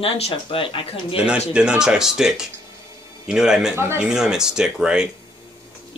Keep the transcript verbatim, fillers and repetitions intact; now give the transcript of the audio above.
Nunchuck, but I couldn't get it to The nun, the nunchuck stick. You know what I meant? You know I meant stick, right?